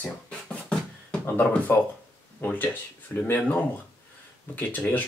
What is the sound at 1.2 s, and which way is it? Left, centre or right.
Speech, left.